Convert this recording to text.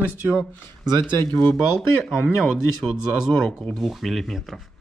Полностью затягиваю болты, а у меня вот здесь вот зазор около 2 миллиметров.